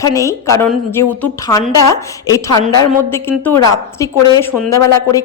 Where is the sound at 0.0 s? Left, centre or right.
Centre.